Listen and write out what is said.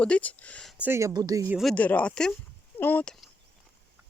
Це я буду її видирати. От.